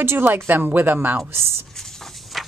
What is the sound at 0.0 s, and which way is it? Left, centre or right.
Speech, right.